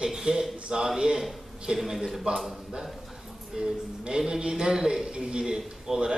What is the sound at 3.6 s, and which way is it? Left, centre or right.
Speech, right.